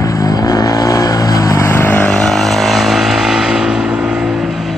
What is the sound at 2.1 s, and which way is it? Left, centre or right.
Vehicle, centre.